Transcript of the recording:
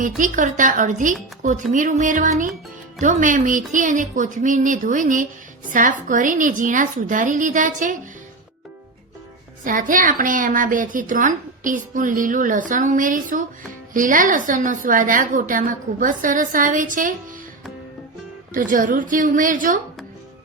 મેથી કરતાં અડધી કોથમીર ઉમેરવાની. તો મેં મેથી અને કોથમીરને ધોઈને સાફ કરીને ઝીણા સુધારી લીધા છે. સાથે આપણે એમાં 2થી 3 ટીસ્પૂન લીલું લસણ ઉમેરીશું. લીલા લસણનો સ્વાદ આ ગોટામાં ખૂબ જ સરસ આવે છે, તો જરૂરથી ઉમેરજો.